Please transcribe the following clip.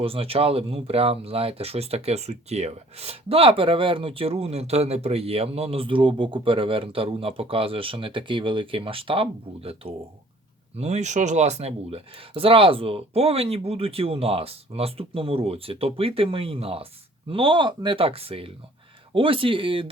Означали б, ну, прям, знаєте, щось таке суттєве. Да, перевернуті руни, то неприємно, але з другого боку перевернута руна показує, що не такий великий масштаб буде того. Ну і що ж, власне, буде? Зразу, повені будуть і у нас в наступному році, топитиме і нас. Но не так сильно. Ось і.